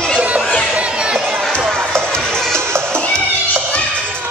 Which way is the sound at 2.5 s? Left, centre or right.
Right.